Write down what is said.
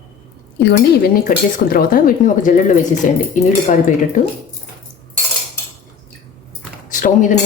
ఇదిగోండి, ఇవన్నీ కట్ చేసుకున్న తర్వాత వీటిని ఒక జల్లెడలో వేసేసేయండి, ఈ నీళ్లు కారిపోయేటట్టు. స్టవ్ మీద.